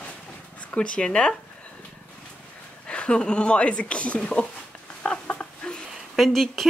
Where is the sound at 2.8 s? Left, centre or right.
Left.